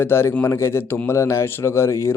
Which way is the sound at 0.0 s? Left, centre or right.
Left.